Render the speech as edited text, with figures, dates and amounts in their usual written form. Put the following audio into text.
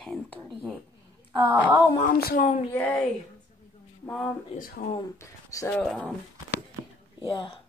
10:38. Oh, Mom's home, yay! Mom is home. So, yeah.